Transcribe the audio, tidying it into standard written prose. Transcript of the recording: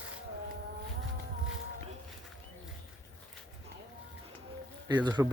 এই দর্শক।